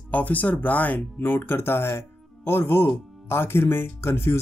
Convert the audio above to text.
Officer Brian note करता है और वो आखिर में कंफ्यूज।